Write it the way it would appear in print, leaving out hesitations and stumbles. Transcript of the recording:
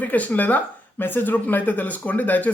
Notification లేదా message రూపంలో అయితే తెలుసుకోండి. దయచేసి.